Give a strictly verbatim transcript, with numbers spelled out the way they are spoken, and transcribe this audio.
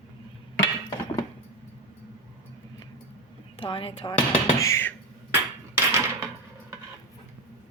Tane tane olmuş.